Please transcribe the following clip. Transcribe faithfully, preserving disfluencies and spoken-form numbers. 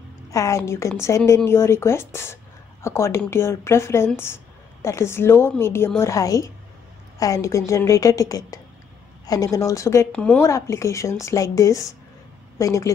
And you can send in your requests according to your preference, that is low, medium or high, and you can generate a ticket. And you can also get more applications like this when you click.